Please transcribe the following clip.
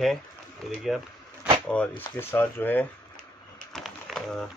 है, ये देखिए आप। और इसके साथ जो है।